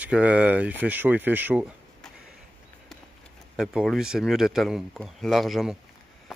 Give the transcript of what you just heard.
Parce que il fait chaud, il fait chaud. Et pour lui, c'est mieux d'être à l'ombre, quoi. Largement.